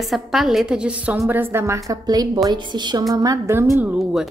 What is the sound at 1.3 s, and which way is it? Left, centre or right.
Speech, right.